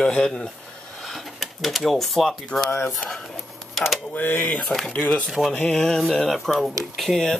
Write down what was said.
Go ahead and get the old floppy drive out of the way. If I can do this with one hand, and I probably can't.